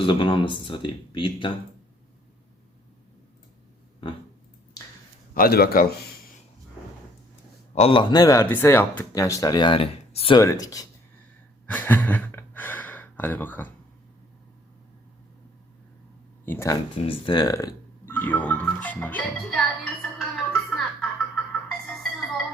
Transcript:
Da bunu anlasın satayım. Bir git lan. Heh. Hadi bakalım. Allah ne verdiyse yaptık gençler yani. Söyledik. Hadi bakalım. İnternetimizde iyi olduğu için maşallah. Geldiğin sokağın ortasına. Sessiz olun.